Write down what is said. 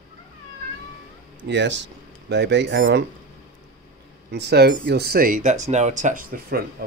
Yes, baby, hang on. And so you'll see that's now attached to the front of